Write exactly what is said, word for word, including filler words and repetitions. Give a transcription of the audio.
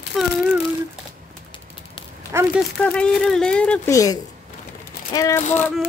Food. I'm just gonna eat a little bit. And I bought more.